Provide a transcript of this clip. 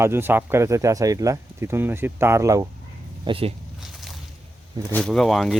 अजून साफ करायचं त्या साईडला, तिथून अशी तार लावू अशी. इकडे हे बघा वांगी.